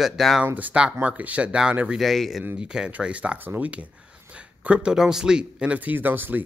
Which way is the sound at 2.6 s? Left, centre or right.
Centre.